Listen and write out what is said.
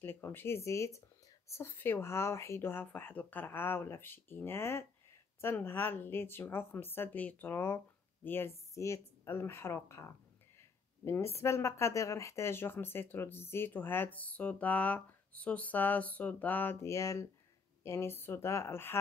لكم شي زيت، صفيوها وحيدوها في واحد القرعة ولا في شي اناء حتى النهار اللي تجمعوا 5 لتر ديال الزيت المحروقه. بالنسبة للمقادير غنحتاجو 5 لتر د الزيت وهاد الصودا، صوصه الصودا ديال يعني الصودا.